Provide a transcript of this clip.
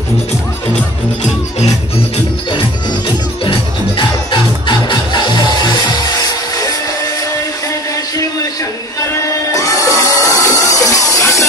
Shiv Shankar.